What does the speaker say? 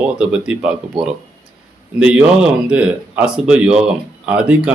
யோகத்தை பற்றி பார்க்க போகிறோம். இந்த யோகம் வந்து அசுப யோகம்.